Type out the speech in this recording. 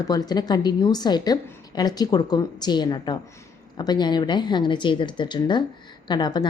അതുപോലെ തന്നെ കണ്ടിന്യൂസ് ആയിട്ട് ഇളക്കി കൊടുക്കും ചെയ്യണം കേട്ടോ. അപ്പം ഞാനിവിടെ അങ്ങനെ ചെയ്തെടുത്തിട്ടുണ്ട് കണ്ടോ. അപ്പം.